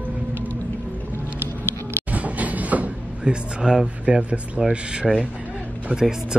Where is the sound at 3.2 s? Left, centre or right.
Centre.